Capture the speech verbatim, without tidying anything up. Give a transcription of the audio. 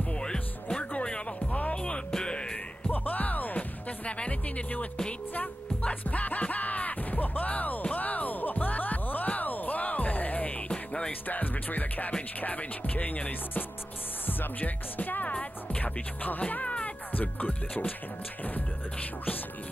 Boys, we're going on a holiday. Whoa! Does it have anything to do with pizza? Let's pack! Pack! Whoa! Whoa! Whoa! Whoa! Hey, nothing stands between the Cabbage Cabbage King and his subjects. Dad! Cabbage pie. Dad! It's a good little ten tender, juicy.